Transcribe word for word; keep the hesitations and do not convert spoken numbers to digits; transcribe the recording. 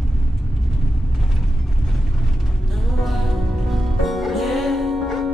No, I won't let.